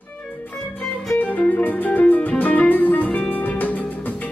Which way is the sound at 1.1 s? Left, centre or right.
Left.